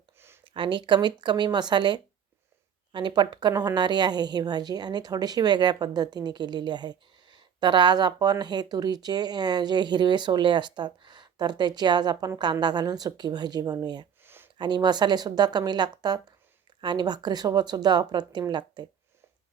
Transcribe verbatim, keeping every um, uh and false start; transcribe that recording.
आणि कमीत कमी मसाले आणि पटकन होणारी आहे ही भाजी आणि थोडीशी वेगळ्या पद्धतीने केलेली आहे. तर आज आपण हे तुरीचे जे हिरवे सोले असतात तर त्याची आज आपण कांदा घालून सुकी भाजी बनवूया आणि मसालेसुद्धा कमी लागतात आणि भाकरीसोबतसुद्धा अप्रतिम लागते.